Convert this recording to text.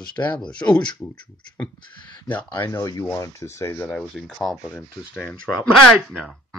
Established. Ooch, ooch, ooch. Now, I know you wanted to say that I was incompetent to stand trial. Right? No.